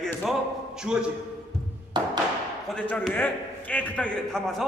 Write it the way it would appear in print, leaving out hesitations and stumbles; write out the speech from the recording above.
에서 주어진 포대자루에 깨끗하게 담아서.